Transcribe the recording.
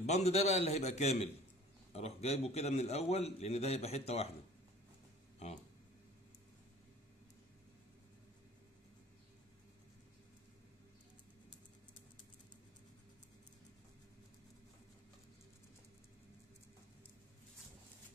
البند ده بقى اللي هيبقى كامل، أروح جايبه كده من الأول لأن ده هيبقى حتة واحدة.